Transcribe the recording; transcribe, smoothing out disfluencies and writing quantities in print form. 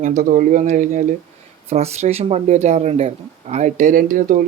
അങ്ങനത്തെ തോൽവി വന്നു കഴിഞ്ഞാൽ ഫ്രസ്ട്രേഷൻ പണ്ട് വരാറുണ്ടായിരുന്നു. ആ 8-2 തോൽവി.